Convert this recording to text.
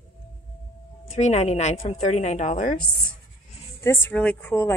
$3.99 from $39. This really cool,